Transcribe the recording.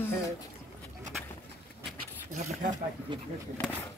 Ich habe my cap back again.